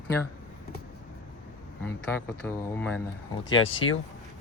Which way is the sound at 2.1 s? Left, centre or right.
Centre.